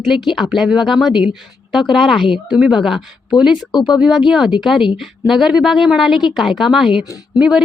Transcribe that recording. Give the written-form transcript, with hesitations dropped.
की आपल्या विभागामधील तक्रार आहे, तुम्ही बघा. पोलीस उपविभागीय अधिकारी नगर विभाग हे म्हणाले की काय काम आहे? मी वरील.